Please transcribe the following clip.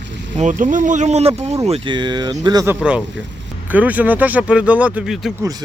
От, то ми можемо на повороті, біля заправки. Коротше, Наташа передала тобі, ти в курсі,